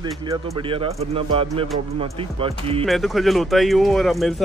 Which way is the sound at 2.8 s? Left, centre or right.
Centre.